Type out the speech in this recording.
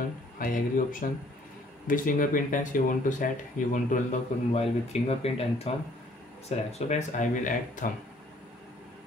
I agree option. Which fingerprint friends you want to set? You want to unlock your mobile with fingerprint and thumb. Select. So friends, I will add thumb.